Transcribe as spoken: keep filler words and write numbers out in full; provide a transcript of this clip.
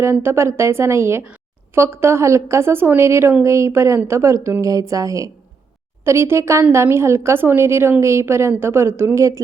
परतायचा नाहीये, फक्त हलकासा सोनेरी रंग येईपर्यंत परतून घ्यायचा आहे. तर इथे कांदा मी हलका सोनेरी रंग येईपर्यंत परतून घेतला.